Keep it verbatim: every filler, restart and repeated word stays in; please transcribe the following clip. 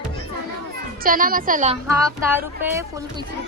चना मसाला half दहा रुपये, फुल वीस रुपये.